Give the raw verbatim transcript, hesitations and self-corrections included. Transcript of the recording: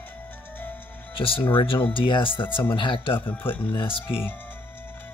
Just an original D S that someone hacked up and put in an S P.